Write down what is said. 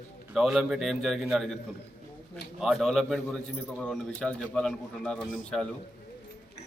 Development ఏం జరిగింది అడుగుతున్నారు. ఆ డెవలప్మెంట్ గురించి మీకు ఒక రెండు విషయాలు చెప్పాలనుకుంటున్నా, 2 నిమిషాలు.